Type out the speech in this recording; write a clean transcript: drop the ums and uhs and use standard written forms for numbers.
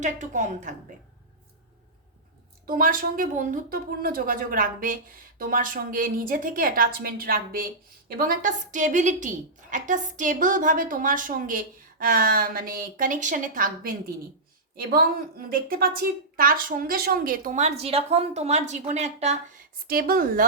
একটু কম থাকবে। তোমার সঙ্গে বন্ধুত্বপূর্ণ যোগাযোগ রাখবে, তোমার সঙ্গে নিজে থেকে অ্যাটাচমেন্ট রাখবে এবং একটা স্টেবিলিটি, একটা স্টেবলভাবে তোমার সঙ্গে মানে কানেকশানে থাকবেন তিনি। এবং দেখতে পাচ্ছি তার সঙ্গে সঙ্গে তোমার যেরকম তোমার জীবনে একটা স্টেবল।